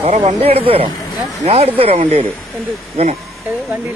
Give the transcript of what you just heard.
സാറേ വണ്ടി എടുത്തു തരാം, ഞാൻ എടുത്തു തരാം വണ്ടിയിൽ. ഇവനെ. വണ്ടി.